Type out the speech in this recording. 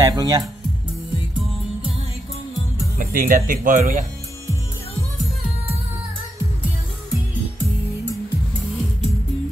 Đẹp luôn nha. Mặt tiền đẹp tuyệt vời luôn nha.